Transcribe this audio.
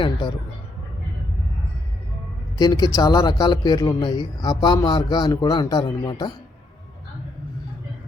అంటారు. దీనికి చాలా రకాల పేర్లు ఉన్నాయి. అపామార్గ అని కూడా అంటారు అనమాట.